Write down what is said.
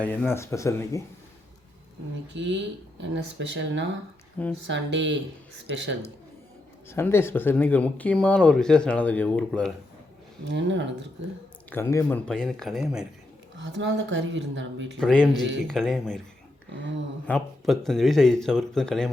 என்ன ஸ்பெஷல் இன்னைக்கு? இன்னைக்கு என்ன ஸ்பெஷல்னா Sunday special. Sunday special. இன்றைக்கி ஒரு முக்கியமான ஒரு விசேஷம் நடந்திருக்கு ஊருக்குள்ளார. என்ன நடந்திருக்கு? கங்கைம்மன் பையனுக்கு கல்யாணம் ஆயிருக்கு. அதனால தான் கறி விருந்தா நம்ம வீட்டில். பிரேம்ஜிக்கு கல்யாணம் ஆயிருக்கு. 45 வயசு ஆயிடுச்சு அவருக்கு தான் கல்யாணம்.